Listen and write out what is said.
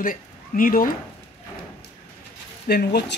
The needle, then what.